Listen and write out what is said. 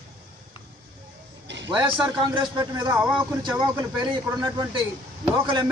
YSR Congress party మీద అవాకులు చవాకులు పేరి ఇక్కడ ఉన్నటువంటి లోకల్.